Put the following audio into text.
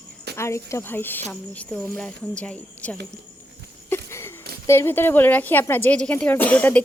আরেকটা ভাই সামনে, তো আমরা এখন যাই, চলেন। তো এর ভিতরে বলে রাখি, আপনারা যে যেখান থেকে আমার ভিডিওটা।